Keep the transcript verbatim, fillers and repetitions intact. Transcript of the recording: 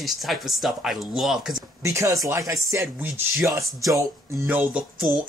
Type of stuff I love, because because like I said, we just don't know the full